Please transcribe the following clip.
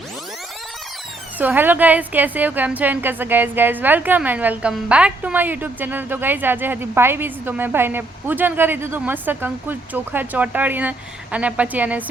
So hello guys, कैसे हो, કેમ છો and કસે guys, welcome and welcome back to my YouTube channel. તો ગાઈઝ, આજે હતી ભાઈ બીજ, તો મેં ભાઈને પૂજન કરી દીધું મસ્ત કંકુ ચોખા ચોંટાડીને અને પછી એને.